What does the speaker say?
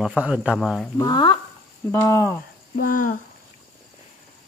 Mà phát ơn ta mà. Bò. Bò. Bò.